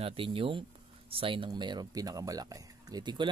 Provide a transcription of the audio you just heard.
Natin yung sign ng mayroong pinakamalaki. Ulitin ko lang.